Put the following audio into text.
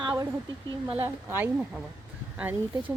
आवड होती की मला आई म्हणावं आणि त्याच्या.